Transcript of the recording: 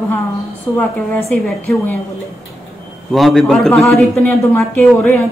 हाँ, सुबह के वैसे ही बैठे हुए हैं बोले। वहाँ पे बंकर बाहर इतने धमाके हो रहे हैं।